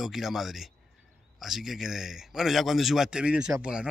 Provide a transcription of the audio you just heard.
Tengo que ir a Madrid. Así que bueno, ya cuando suba este vídeo sea por la noche.